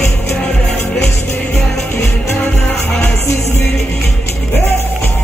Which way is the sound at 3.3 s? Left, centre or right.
Left.